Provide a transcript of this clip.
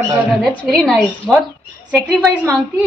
पड़ता था। That's very nice. बहुत सेक्रीफाइस मांगती है।